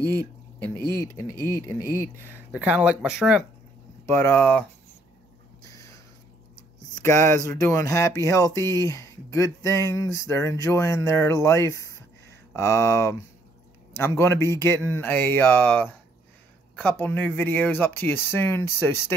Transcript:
Eat and eat and eat and eat. They're kind of like my shrimp, but these guys are doing happy, healthy, good things. They're enjoying their life. I'm going to be getting a couple new videos up to you soon, so stay.